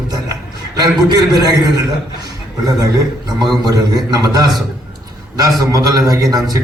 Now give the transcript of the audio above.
ನಾನು ಗುಟ್ಟಿರ್ ಬೇರೆ ಆಗಿರೋದಿಲ್ಲ. ಒಳ್ಳೇದಾಗಲಿ ನಮ್ಮ ಮಗಂಗೆ ಬರೋದು. ನಮ್ಮ ದಾಸು ದಾಸು ಮೊದಲನೇದಾಗಿ ನಾನು.